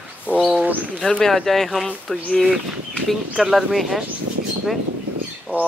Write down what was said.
और इधर में आ जाए हम तो ये पिंक कलर में है इसमें। और।